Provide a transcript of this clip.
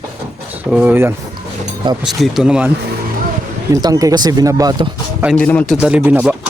So yan. Tapos dito naman, yung tangke kasi binaba to. Ay, hindi naman totally binaba.